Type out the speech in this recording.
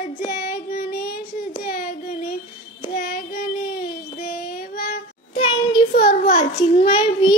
Jai Ganesh Jai Ganesh Jai Ganesh Deva. Thank you for watching my video.